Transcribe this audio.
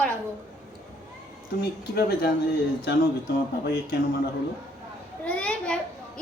করা হোক। তুমি কিভাবে জানো যে তোমার বাবাকে কেন মারা হলো?